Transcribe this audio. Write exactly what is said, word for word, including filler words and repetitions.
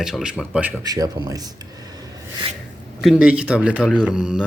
Çalışmak, başka bir şey yapamayız. Günde iki tablet alıyorum bundan.